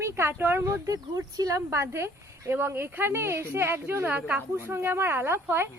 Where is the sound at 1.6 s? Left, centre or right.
Right.